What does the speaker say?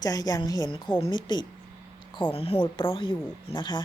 จะยังเห็นโคมมิติ ของโฮลเปราะอยู่นะคะ